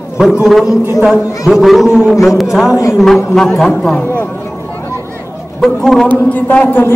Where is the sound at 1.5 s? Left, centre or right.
Centre.